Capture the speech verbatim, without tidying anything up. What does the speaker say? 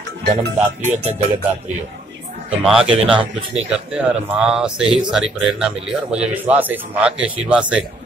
जन्मदात्री हो चाहे जगतदात्री हो, तो माँ के बिना हम कुछ नहीं करते और माँ से ही सारी प्रेरणा मिली और मुझे विश्वास है इस माँ के आशीर्वाद से।